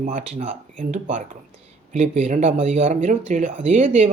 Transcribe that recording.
மாற்றினார் என்று பார்க்கிறோம். பிலிப்பியர் 2ஆம் அதிகாரம் 27. அதே தேவன்.